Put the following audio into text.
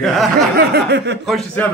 خش سبع.